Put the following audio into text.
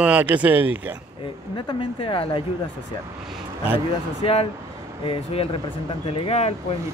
¿A qué se dedica? Netamente a la ayuda social. A la ayuda social, soy el representante legal, pues, y